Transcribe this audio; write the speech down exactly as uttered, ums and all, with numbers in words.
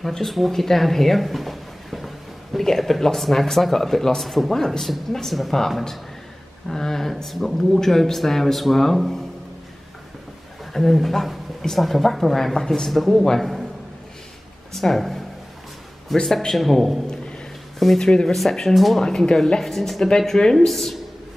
I'll just walk it down here. I'm gonna get a bit lost now because I got a bit lost. I thought, wow, it's a massive apartment. Uh, so we've got wardrobes there as well. And then that is like a wraparound back into the hallway. So, reception hall. Coming through the reception hall, I can go left into the bedrooms.